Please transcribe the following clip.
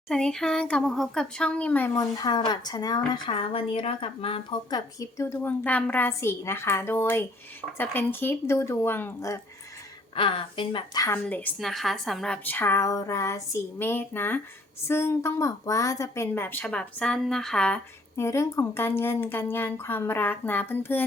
สวัสดีค่ะกลับมาพบกับช่องมีไมมนทารอต Channel นะคะ วันนี้เรากลับมาพบกับคลิปดูดวงตามราศีนะคะ โดยจะเป็นคลิปดูดวง เป็นแบบ timeless นะคะสำหรับชาวราศีเมษนะ ซึ่งต้องบอกว่าจะเป็นแบบฉบับสั้นนะคะ ในเรื่องของการเงินการงานความรักนะเพื่อนๆ